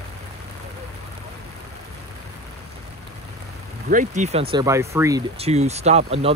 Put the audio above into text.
Great defense there by Freed to stop another.